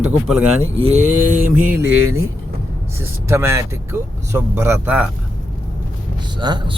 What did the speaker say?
కుప్పలు కానీ ఏమీ లేని సిస్టమాటిక్ శుభ్రత.